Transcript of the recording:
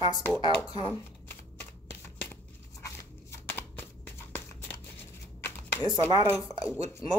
Possible outcome. It's a lot of, with